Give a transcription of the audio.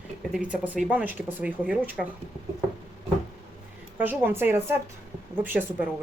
Ви дивіться по своїй баночці, по своїх огірочках. Кажу вам, цей рецепт взагалі суперовий.